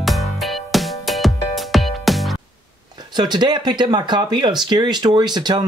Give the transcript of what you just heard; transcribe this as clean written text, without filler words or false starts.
So today I picked up my copy of Scary Stories to Tell in